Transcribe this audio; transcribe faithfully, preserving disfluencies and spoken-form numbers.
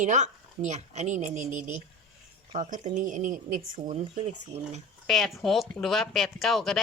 เนาะเนี่ย อันนี้เนี่ยนี่นี่นี่ขอคือตัวนี้อันนี้เลขศูนย์คือเลขศูนย์เนี่ย แปดหกหรือว่าแปดเก้าก็ได้